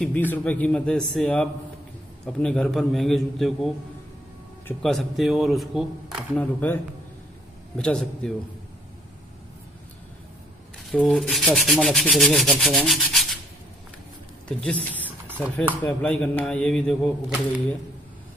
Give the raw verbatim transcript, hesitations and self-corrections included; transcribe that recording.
बीस रुपये कीमत है। इससे आप अपने घर पर महंगे जूते को चिपका सकते हो और उसको अपना रुपए बचा सकते हो। तो इसका इस्तेमाल अच्छे तरीके से करते रहें। तो जिस सरफेस पे अप्लाई करना है, ये भी देखो ऊपर गई है।